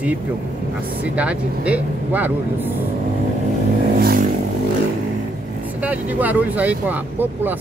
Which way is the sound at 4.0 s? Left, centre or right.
Right.